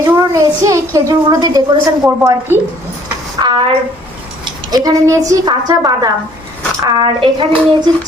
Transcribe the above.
খেজুরও নিয়েছি, এই খেজুরগুলো দিয়ে ডেকোরেশন করবো আর কি। আর এখানে নিয়েছি কাঁচা বাদাম, আর এখানে নিয়েছি।